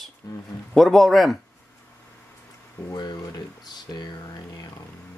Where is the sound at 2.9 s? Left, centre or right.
Left.